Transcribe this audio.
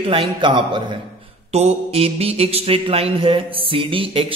Line कहां पर है? तो AB एक स्ट्रेट लाइन है, CD एक।